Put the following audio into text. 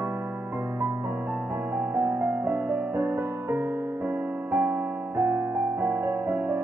(no speech)